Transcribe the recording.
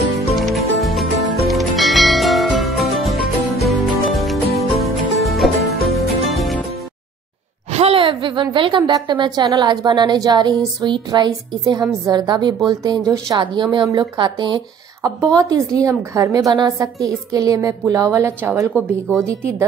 Hello everyone, welcome back to my channel. आज बनाने जा रही हूँ स्वीट राइस। इसे हम जर्दा भी बोलते हैं, जो शादियों में हम लोग खाते हैं। अब बहुत इजीली हम घर में बना सकते हैं। इसके लिए मैं पुलाव वाला चावल को भिगो दी थी।